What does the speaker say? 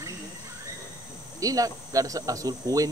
Y la garza azul juvenil.